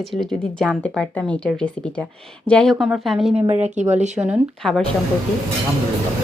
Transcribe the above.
যদি জানতে পারতাম এইটার রেসিপিটা। যাই হোক, আমার ফ্যামিলি মেম্বাররা কি বলে শুনুন খাবার সম্পর্কে। আলহামদুলিল্লাহ।